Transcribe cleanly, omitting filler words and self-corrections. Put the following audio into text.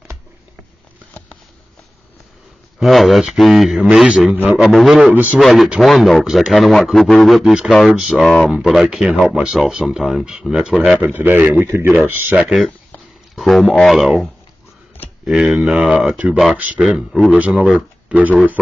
Oh, that's be amazing. I'm a little. This is where I get torn, though, because I kind of want Cooper to rip these cards, but I can't help myself sometimes. And that's what happened today. And we could get our second Chrome Auto in a two-box spin. Ooh, there's another. There's a refractor.